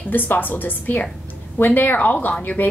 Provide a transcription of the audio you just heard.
The spots will disappear. When they are all gone, your baby